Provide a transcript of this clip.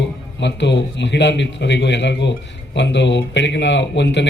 ಮತ್ತು ಮಹಿಳಾ ಮಿತ್ರರಿಗೂ ಎಲ್ಲರಿಗೂ ಒಂದು ಬೆಳಗಿನ ವಂದನೆ.